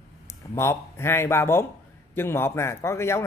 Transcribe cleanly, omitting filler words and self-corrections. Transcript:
1 2 3 4. Chân 1 nè, có cái dấu.